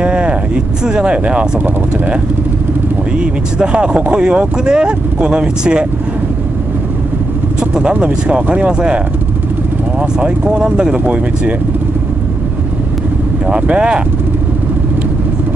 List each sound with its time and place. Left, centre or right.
0.0 s vehicle: centre
0.8 s speech: centre
3.2 s speech: centre
7.9 s speech: right
13.5 s speech: centre